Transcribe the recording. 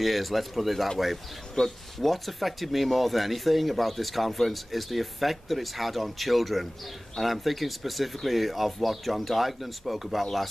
Years, let's put it that way. But what's affected me more than anything about this conference is the effect that it's had on children. And I'm thinking specifically of what John Duignan spoke about last